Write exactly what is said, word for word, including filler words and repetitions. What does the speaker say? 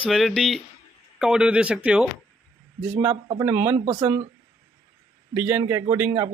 Variety का order दे सकते हो, जिसमें आप अपने मनपसंद डिजाइन के अकॉर्डिंग आप।